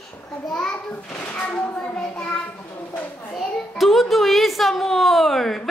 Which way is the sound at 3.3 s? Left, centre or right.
Centre.